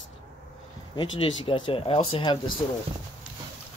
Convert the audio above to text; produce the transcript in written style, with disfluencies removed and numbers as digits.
Introduce you guys to it. I also have this little